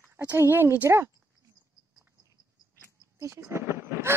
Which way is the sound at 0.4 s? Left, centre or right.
Right.